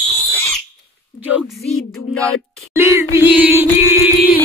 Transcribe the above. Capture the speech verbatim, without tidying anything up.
Joxy, do not kill me.